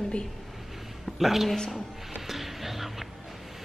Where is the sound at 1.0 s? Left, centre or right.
Centre.